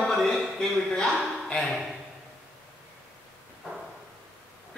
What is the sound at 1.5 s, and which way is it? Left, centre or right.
Speech, centre.